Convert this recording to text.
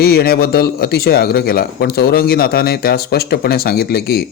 येण्याबद्दल अतिशय आग्रह केला. पण चौरंगीनाथाने त्यास स्पष्टपणे सांगितले की.